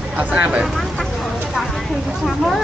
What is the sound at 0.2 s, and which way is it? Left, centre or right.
Speech, centre.